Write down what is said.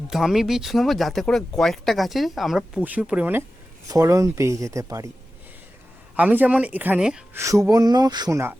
দামি বীজ নেবো, যাতে করে কয়েকটা গাছে আমরা প্রচুর পরিমাণে ফলন পেয়ে যেতে পারি। আমি যেমন এখানে সুবর্ণ সোনা,